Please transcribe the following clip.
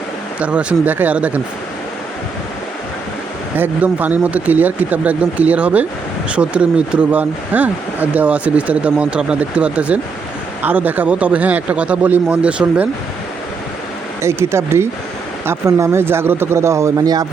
তারপর আসেন দেখাই, আরও দেখেন একদম পানির মতো ক্লিয়ার, কিতাবটা একদম ক্লিয়ার হবে। শত্রু মিত্রবান, হ্যাঁ, দেওয়া আছে বিস্তারিত মন্ত্র, আপনারা দেখতে পাচ্ছেন। আরও দেখাবো, তবে হ্যাঁ একটা কথা বলি, মন দিয়ে শুনবেন। এই কিতাবটি আপনার নামে জাগ্রত করে দেওয়া হবে, মানে।